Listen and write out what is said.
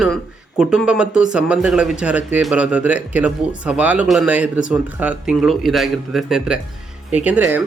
ಕುಟುಂಬ ಮತ್ತು ಸಂಬಂಧಗಳ ವಿಚಾರಕ್ಕೆ ಬರೋದಾದರೆ ಕೆಲವು ಸವಾಲುಗಳನ್ನು ಎದುರಿಸುವಂತಹ ತಿಂಗಳು ಇದಾಗಿರ್ತದೆ ಸ್ನೇಹಿತರೆ. ಏಕೆಂದರೆ